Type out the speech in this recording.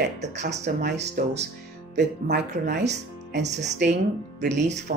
The customized dose with micronized and sustained release.